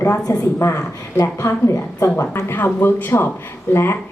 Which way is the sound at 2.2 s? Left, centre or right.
Left.